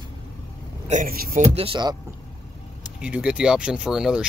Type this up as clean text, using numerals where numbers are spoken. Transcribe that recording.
And if you fold this up, you do get the option for another